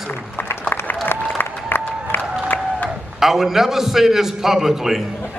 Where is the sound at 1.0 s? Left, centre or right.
Left.